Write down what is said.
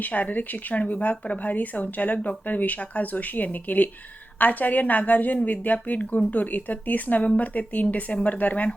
शारीरिक शिक्षण विभाग प्रभारी संचालक डॉक्टर विशाखा जोशी यांनी केली. आचार्य नागार्जुन विद्यापीठ, गुंटूर इथं 30 नोव्हेंबर ते 3 डिसेंबर दरम्यान.